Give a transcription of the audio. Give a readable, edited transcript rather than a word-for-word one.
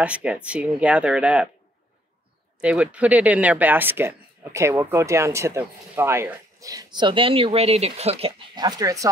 Basket so you can gather it up. They would put it in their basket. Okay, we'll go down to the fire. So then you're ready to cook it. After it's